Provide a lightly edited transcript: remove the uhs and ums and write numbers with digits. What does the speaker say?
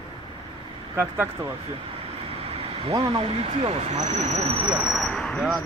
Как так-то вообще? Вон она улетела, смотри, вон вверх. Да.